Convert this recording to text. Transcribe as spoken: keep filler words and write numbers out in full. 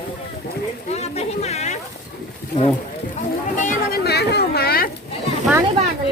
เอาไปให้หมา โอ้ แม่แล้วมันหมาเห่าหมาหมาในบ้าน.